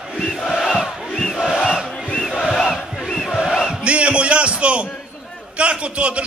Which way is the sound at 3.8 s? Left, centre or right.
Right.